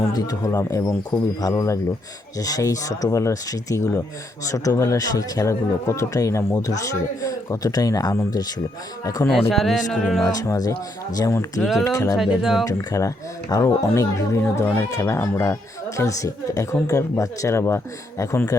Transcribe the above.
আনন্দিত হলাম এবং খুবই ভালো লাগলো যে সেই ছোটোবেলার স্মৃতিগুলো, ছোটোবেলার সেই খেলাগুলো কতটাই না মধুর ছিল, কতটাই না আনন্দের ছিল। এখনও অনেক মিস করি মাঝে মাঝে, যেমন ক্রিকেট খেলা, ব্যাডমিন্টন খেলা, আরও অনেক বিভিন্ন ধরনের খেলা আমরা খেলছি। তো এখনকার বাচ্চারা বা এখনকার।